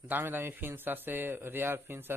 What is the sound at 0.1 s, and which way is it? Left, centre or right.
Speech, right.